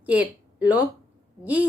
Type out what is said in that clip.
7 ลบ